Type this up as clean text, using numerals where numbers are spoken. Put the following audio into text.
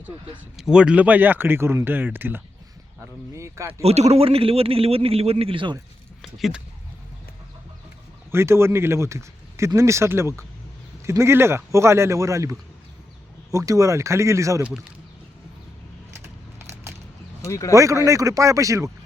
वडलं पाहिजे आकडी करून डायरेक्ट तिला. अरे मी काठी. हो, तिकडून वर निघली, वर निघली, वर निघली, वर निघली सावऱ्या. हित हो, इथं वर निघल्या बहुतेक. तिथनं निसटल्या बघ. तिथनं गेल्या का? हो का, आल्या आल्या, वर आली बघ. हो, ती वर आली, खाली गेली सावऱ्या परत. हो, इकडून नाही, इकडे पाया पशील बघ.